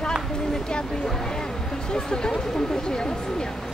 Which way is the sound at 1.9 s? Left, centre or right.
Left.